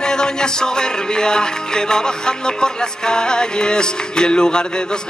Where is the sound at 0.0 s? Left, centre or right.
Centre.